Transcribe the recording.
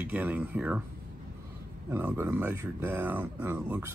Beginning here, and I'm going to measure down, and it looks